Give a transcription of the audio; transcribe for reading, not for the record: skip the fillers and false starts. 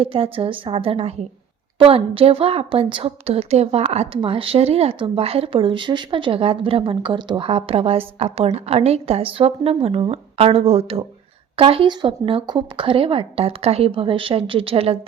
त्याचं साधन आहे. पण जेव्हा आपण झोपतो तेव्हा आत्मा शरीरातून बाहेर पडून सूक्ष्म जगात भ्रमण करतो. हा प्रवास आपण अनेकदा स्वप्न म्हणून अनुभवतो. काही स्वप्न खूप खरे वाटतात, काही भविष्याची झलक.